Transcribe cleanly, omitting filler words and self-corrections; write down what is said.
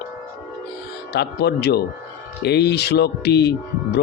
তাৎপর্য: এই শ্লোকটি।